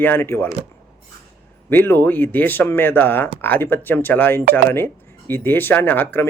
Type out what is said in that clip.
Christianity వాళ్ళు. వీళ్ళు ఈ దేశం మీద ఆధిపత్యం చెలాయించాలని, ఈ దేశాన్ని.